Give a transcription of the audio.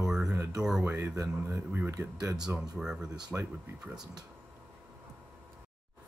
Or in a doorway, then we would get dead zones wherever this light would be present.